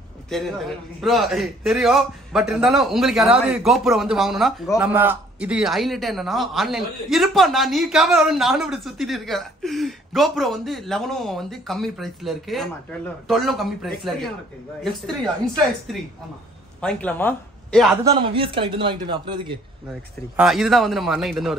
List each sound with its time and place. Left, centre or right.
0.3 s a man's voice: centre
16.8 s speech: centre
18.0 s speech: right
20.3 s a man's voice: centre